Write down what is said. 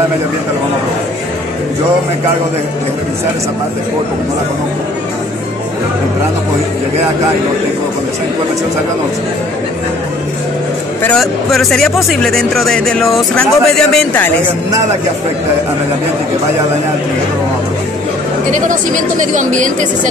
De Medio Ambiente lo vamos a aprobar. Yo me encargo de revisar esa parte hoy porque no la conozco. Temprano pues, llegué acá y no tengo con esa información, salió anoche. Pero sería posible dentro de los rangos medioambientales. Nada que afecte al medio ambiente y que vaya a dañar, nosotros lo vamos a aprobar. ¿Tiene conocimiento medio ambiente si se